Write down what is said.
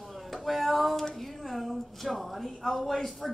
Well, you know, John, he always forgets.